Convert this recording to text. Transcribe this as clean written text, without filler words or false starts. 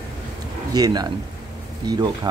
越南低落咖。